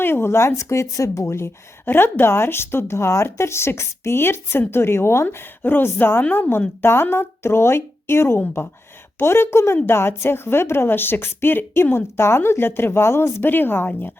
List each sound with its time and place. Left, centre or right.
0.0 s a woman's voice: left